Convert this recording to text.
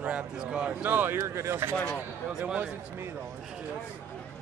Wrapped his car. No, you're good. It was funny. It wasn't me though. It's.